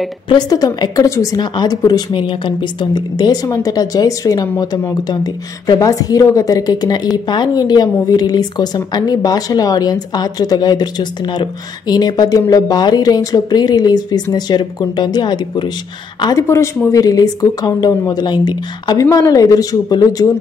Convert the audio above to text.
ప్రస్తుతం ఎక్కడ చూసినా ఆదిపురుష్ మేనియా కనిపిస్తోంది. దేశమంతటా జై శ్రీరామ్ మోత మోగుతోంది. ప్రభాస్ హీరోగా తెరకెక్కిన ఈ pan India movie release కోసం అన్ని భాషల ఆడియన్స్ ఆతృతగా ఎదురుచూస్తున్నారు. ఈ నేపథ్యంలో భారీ రేంజ్ లో pre release business జరుపుకుంటోంది Adipurush. Adipurush movie release కు కౌంట్ డౌన్ మొదలైంది. అభిమానుల ఎదురుచూపులు జూన్